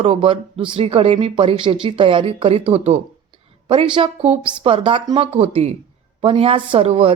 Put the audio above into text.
बरोबर दुसरीकडे मी परीक्षेची तयारी करीत होतो. परीक्षा खूप स्पर्धात्मक होती, पण ह्या सर्व.